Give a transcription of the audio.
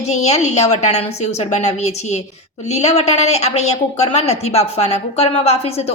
જે અહીંયા લીલા વટાણાનું સેવઉસળ બનાવીએ છીએ, તો લીલા વટાણાને આપણે અહીંયા કુકરમાં નથી બાફવાના. કુકરમાં બાફીશું તો